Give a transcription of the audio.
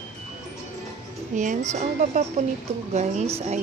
Ayan, so ang baba po nito guys ay